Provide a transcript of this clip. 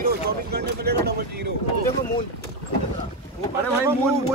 24 घंटे मिलेगा 00। देखो मून। अरे भाई मून।